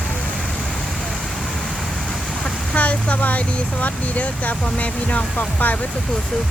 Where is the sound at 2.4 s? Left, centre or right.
Left.